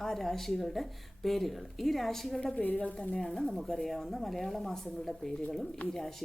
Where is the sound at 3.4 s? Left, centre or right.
Centre.